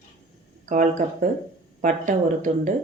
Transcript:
1/4 cup, பட்டை ஒரு துண்டு.